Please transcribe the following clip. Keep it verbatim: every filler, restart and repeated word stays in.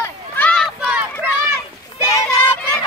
Alpha Pride, stand up and